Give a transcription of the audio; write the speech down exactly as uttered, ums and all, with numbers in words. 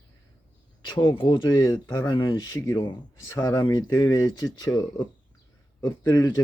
초고조에 달하는 시기로 사람이 더위에 지쳐 엎, 엎드릴.